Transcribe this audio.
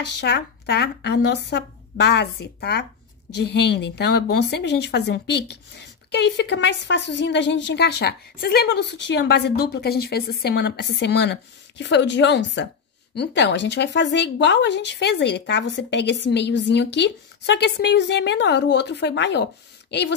Encaixar, tá? A nossa base, tá? De renda. Então, é bom sempre a gente fazer um pique, porque aí fica mais facilzinho da gente encaixar. Vocês lembram do sutiã base dupla que a gente fez essa semana, que foi o de onça? Então, a gente vai fazer igual a gente fez ele, tá? Você pega esse meiozinho aqui, só que esse meiozinho é menor, o outro foi maior. E aí,